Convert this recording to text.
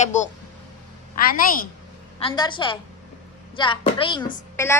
Book. આ નહીં, અંદર છે. જા, રિંગ્સ પેલા.